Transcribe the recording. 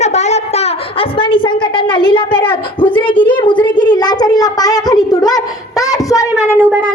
बाळगता, अस्मानी संकटांना लीला पेरत, हुजरेगिरी मुजरेगिरी लाचारीला पायाखाली तुडवत ताट स्वाभिमानाने उभे.